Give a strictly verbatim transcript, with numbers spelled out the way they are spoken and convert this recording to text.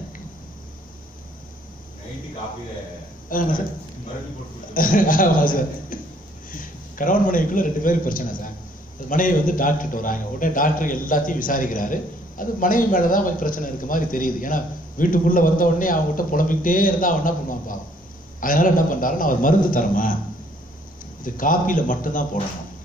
Night காப்பியில ஆ, என்ன sir? மருந்து போட்டு கொடுத்து. ஆமாம் சார். கணவன் மனைவிக்குள்ள ரெண்டு பேருக்கு பிரச்சனை சார். அது மனைவி வந்து டாக்டர்கிட்ட வராங்க. உடனே டாக்டர் எல்லாத்தையும் விசாரிக்கிறாரு. அது மனைவி மேலே தான் கொஞ்சம் பிரச்சனை இருக்க மாதிரி தெரியுது. ஏன்னா வீட்டுக்குள்ளே வந்த உடனே அவங்ககிட்ட புலம்பிக்கிட்டே இருந்தால் அவன் என்ன பண்ணுவான் பாவம். அதனால என்ன பண்ணுறாரு, நான் ஒரு மருந்து தரமா, இது காப்பியில் மட்டும்தான் போடணும்.